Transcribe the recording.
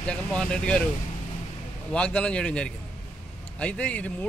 జగన్మోహన్ రెడ్డి గారు వాగ్దానం చేయడం జరిగింది. అయితే ఇది 3